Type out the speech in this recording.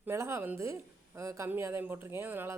மிளகா வந்து கம்மியாக தான் போட்டிருக்கேன். அதனால்.